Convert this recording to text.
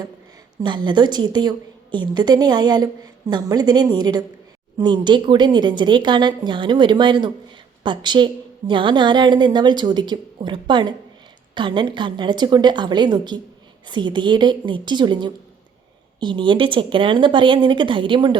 നല്ലതോ ചീത്തയോ എന്തു തന്നെയായാലും നമ്മളിതിനെ നേരിടും. നിന്റെ കൂടെ നിരഞ്ജനയെ കാണാൻ ഞാനും വരുമായിരുന്നു. പക്ഷേ ഞാൻ ആരാണെന്ന് എന്നവൾ ചോദിക്കും, ഉറപ്പാണ്. കണ്ണൻ കണ്ണടച്ചുകൊണ്ട് അവളെ നോക്കി. സീതയുടെ നെറ്റി ചുളിഞ്ഞു. ഇനി എന്റെ ചെക്കനാണെന്ന് പറയാൻ നിനക്ക് ധൈര്യമുണ്ടോ?